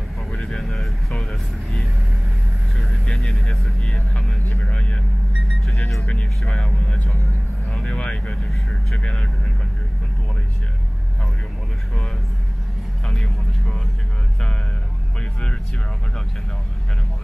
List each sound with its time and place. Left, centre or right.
0.3 s vehicle: centre
3.2 s vehicle: centre
4.6 s vehicle: centre
5.7 s music: centre
6.4 s speech: centre
7.7 s vehicle: centre
9.0 s speech: centre
13.0 s vehicle: centre